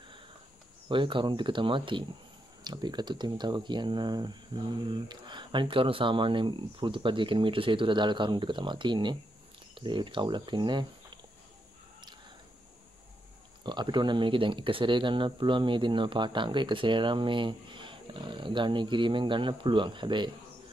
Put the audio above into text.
ඔය කරුණු ටික තමයි තියෙන්නේ. අපි ගත්තොත් එහෙම තව කියන්න අනිත් කරුණු සාමාන්‍යයෙන් පුරුදු පරිදි කියන්නේ මීටර සේතුවට අදාළ කරුණු ටික තමයි තියෙන්නේ. ඒතර ඒ ටික අවුලක් වෙන්නේ නැහැ. අපිට ඕන මේකේ දැන් එක සැරේ ගන්නත් පුළුවන්, මේ දෙන්නම පාඨාංක එක සැරේ නම් මේ ගණනය කිරීමෙන් ගන්න පුළුවන්. හැබැයි.